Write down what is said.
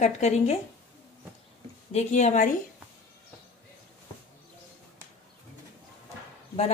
Cut करेंगे। देखिए हमारी।